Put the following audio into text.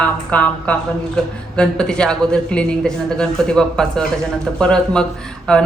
काम काम काम, कारण की गणपतीच्या अगोदर क्लिनिंग, त्याच्यानंतर गणपती बाप्पाचं, त्याच्यानंतर परत मग.